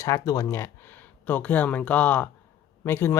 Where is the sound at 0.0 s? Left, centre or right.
Centre.